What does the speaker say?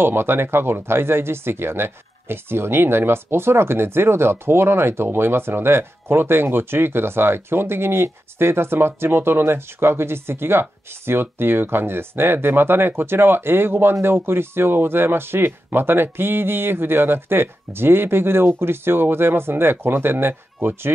またね、過去の滞在実績がね、必要になります。おそらくね、ゼロでは通らないと思いますので、この点ご注意ください。基本的にステータスマッチ元のね、宿泊実績が必要っていう感じですね。で、またね、こちらは英語版で送る必要がございますし、またね、PDF ではなくて JPEG で送る必要がございますんで、この点ね、ご注意。